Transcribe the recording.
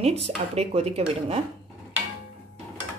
Minutes அப்படியே கொதிக்க விடுங்க.